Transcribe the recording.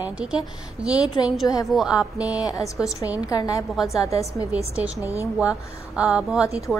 ठीक है, ये ड्रिंक जो है वो आपने इसको स्ट्रेन करना है, बहुत ज़्यादा इसमें वेस्टेज नहीं हुआ, बहुत ही थोड़ा।